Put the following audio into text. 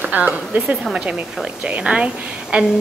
This is how much I make for like Jay and I. And